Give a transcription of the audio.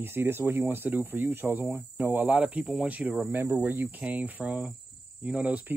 You see, this is what he wants to do for you, chosen one. You know, a lot of people want you to remember where you came from. You know those people.